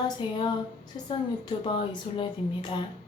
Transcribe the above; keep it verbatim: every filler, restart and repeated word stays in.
안녕하세요. 새싹 유튜버 이솔렛입니다.